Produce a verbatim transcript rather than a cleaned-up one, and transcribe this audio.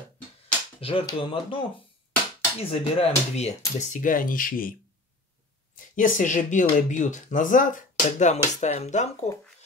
Жертвуем одну и забираем две, достигая ничьей. Если же белые бьют назад, тогда мы ставим дамку.